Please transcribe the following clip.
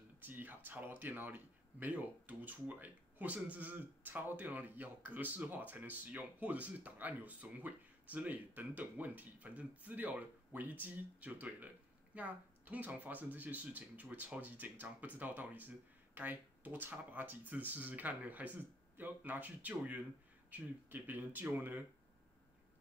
记忆卡插到电脑里没有读出来，或甚至是插到电脑里要格式化才能使用，或者是档案有损毁之类的等等问题，反正资料的危机就对了。那通常发生这些事情就会超级紧张，不知道到底是该多插拔几次试试看呢，还是要拿去救援去给别人救呢？